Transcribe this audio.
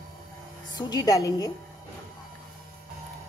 सूजी डालेंगे।